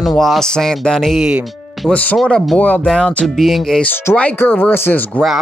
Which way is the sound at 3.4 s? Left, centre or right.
Centre.